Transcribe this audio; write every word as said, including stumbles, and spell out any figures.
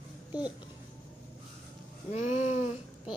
P. Nah, P.